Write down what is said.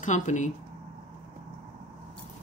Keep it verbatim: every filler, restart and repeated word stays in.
Company.